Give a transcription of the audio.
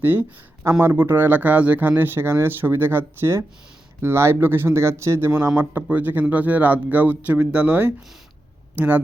আমার ভোটার এলাকা যেখানে সেখানে ছবি দেখাচ্ছে, লাইভ লোকেশন দেখাচ্ছে। যেমন আমারটা পড়েছে কেন্দ্র আছে রাতগাঁও উচ্চ বিদ্যালয়।